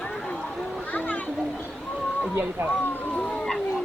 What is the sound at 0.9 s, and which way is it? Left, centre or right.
Children playing, left.